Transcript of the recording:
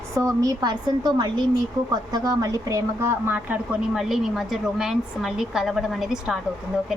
So మీ పర్సన్తో మళ్ళీ మీకు కొత్తగా మళ్ళీ ప్రేమగా మాట్లాడుకొని మళ్ళీ మీ మధ్య రొమాన్స్ మళ్ళీ కలవడం అనేది స్టార్ట్ అవుతుంది. ఓకే.